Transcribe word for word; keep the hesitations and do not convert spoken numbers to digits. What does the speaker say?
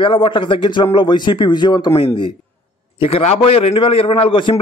వేల ఓట్లకు తగ్గించడంలో వైసీపీ విజయవంతమైంది. ఇక రాబోయే రెండు వేల ఇరవై నాలుగు అసెంబ్లీ.